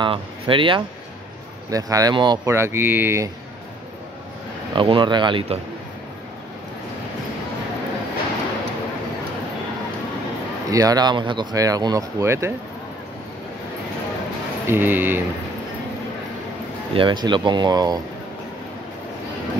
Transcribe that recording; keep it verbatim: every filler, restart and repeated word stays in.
Feria. Dejaremos por aquí algunos regalitos. Y ahora vamos a coger algunos juguetes y, y a ver si lo pongo.